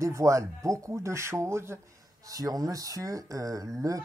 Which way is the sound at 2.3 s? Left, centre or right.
Right.